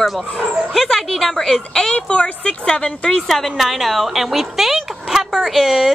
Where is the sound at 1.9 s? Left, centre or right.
Left.